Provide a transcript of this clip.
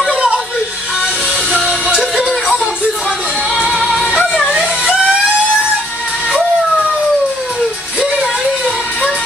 She's giving me all of this money.